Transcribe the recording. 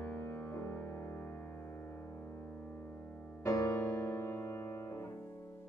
(no speech)